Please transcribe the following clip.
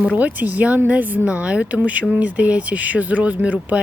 Році я не знаю, тому що мені здається, що з розміру.